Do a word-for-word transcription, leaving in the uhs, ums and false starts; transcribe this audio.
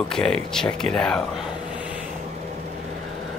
Okay, check it out.